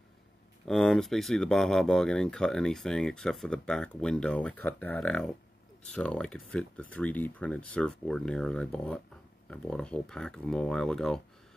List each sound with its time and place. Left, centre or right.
0.7 s speech: centre